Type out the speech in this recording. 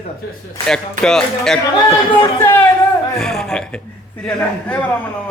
একটা একটা। এবার আমার।